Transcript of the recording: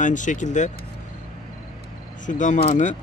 Aynı şekilde şu damağını.